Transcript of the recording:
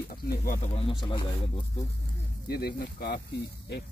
अपने वातावरण में चला जाएगा। दोस्तों ये देखना काफ़ी एक।